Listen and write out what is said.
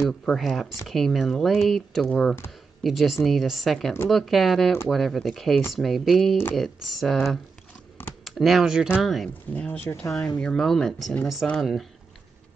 Perhaps came in late, or you just need a second look at it, whatever the case may be, it's now's your time. Now's your time, your moment in the sun.